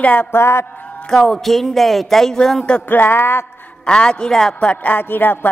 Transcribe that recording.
Đà Phật, cầu xin để Tây Phương Cực Lạc. A Di Đà Phật, A Di Đà Phật.